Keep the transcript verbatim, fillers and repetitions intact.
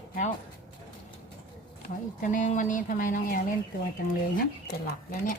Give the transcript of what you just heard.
แล้ว ขออีกตัวนึงวันนี้ทำไมน้องแอลเล่นตัวจังเลยฮะจะหลับแล้วเนี่ย